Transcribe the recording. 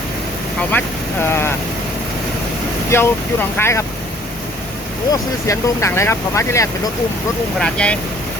เขามา เที่ยวอยู่หนองคายครับ โอ้ซื้อเสียงโด่งดังเลยครับเขามาที่แรกเป็นรถอุ้มรถอุ้มขนาดใหญ่